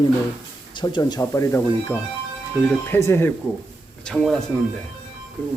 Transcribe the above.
뭐 철저한 좌빨이다 보니까 여기를 폐쇄했고 잠궈놨었는데 그리고.